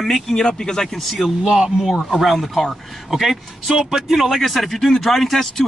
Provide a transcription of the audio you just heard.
I'm making it up because I can see a lot more around the car, okay? So, but you know, like I said, if you're doing the driving test, two